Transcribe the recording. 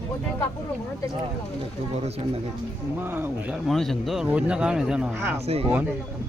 तो बरोच. मग हुशार माणूस आहे ना तो, रोज ना काम आहे ना. कोण?